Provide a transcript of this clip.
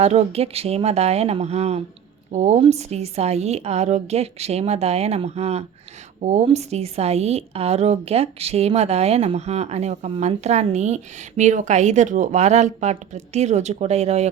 ఆరోగ్య క్షేమదాయ నమః. ఓం శ్రీ సాయి ఆరోగ్య క్షేమదాయ నమః. ఓం శ్రీ సాయి ఆరోగ్య క్షేమదాయ నమః అనే ఒక మంత్రాన్ని మీరు ఒక 5 వారాల పాటు ప్రతిరోజు కూడా 21.